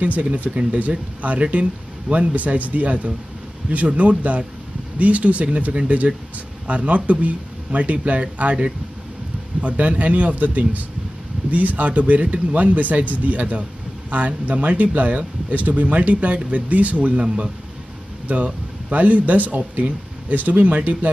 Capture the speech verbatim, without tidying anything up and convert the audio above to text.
Significant digit are written one besides the other. You should note that these two significant digits are not to be multiplied, added or done any of the things. These are to be written one besides the other, and the multiplier is to be multiplied with this whole number. The value thus obtained is to be multiplied.